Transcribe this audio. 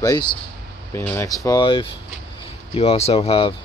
Space, being an X5. You also have